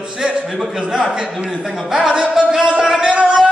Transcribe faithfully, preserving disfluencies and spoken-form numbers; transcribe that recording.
Upsets me because now I can't do anything about it because I'm in a